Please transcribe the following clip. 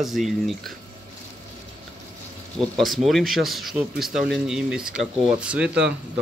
Морозильник. Вот посмотрим сейчас, что представление имеет, какого цвета.